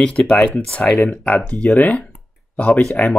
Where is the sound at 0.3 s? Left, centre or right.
Left.